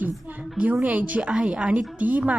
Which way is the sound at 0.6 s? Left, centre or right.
Right.